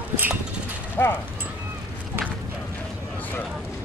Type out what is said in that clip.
Time.